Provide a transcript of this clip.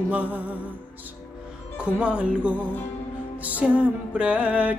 Más como algo de siempre.